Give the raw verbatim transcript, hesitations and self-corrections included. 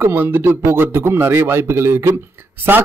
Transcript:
வந்துட்டு போகிறதுக்கும் நிறைய வாய்ப்புகள் இருக்கு.